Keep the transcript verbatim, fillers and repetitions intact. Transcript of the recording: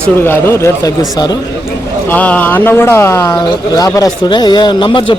కాదు, రేట్ తగ్గిస్తారు. ఆ అన్న కూడా వ్యాపారస్తుడే. ఏ నంబర్ చెప్పు.